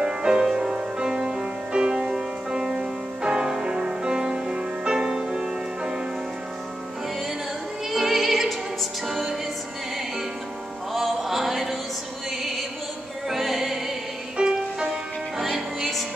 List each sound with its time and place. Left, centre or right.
0.0 s music: right
7.9 s music: centre
10.9 s music: centre
13.3 s music: centre
14.3 s music: right
14.9 s music: centre